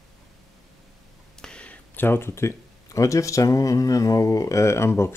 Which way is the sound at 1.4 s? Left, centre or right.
Centre.